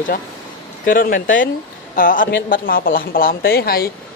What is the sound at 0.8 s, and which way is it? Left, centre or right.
Speech, left.